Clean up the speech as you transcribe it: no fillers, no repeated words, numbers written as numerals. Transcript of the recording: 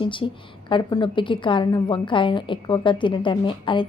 కడుపు నొప్పికి కారణం వంకాయను ఎక్కువగా తినడమే అని.